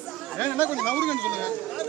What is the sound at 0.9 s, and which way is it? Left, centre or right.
Speech, centre.